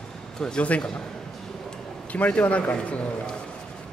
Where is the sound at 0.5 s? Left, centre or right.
Left.